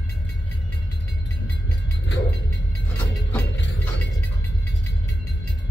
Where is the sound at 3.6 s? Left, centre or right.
Left.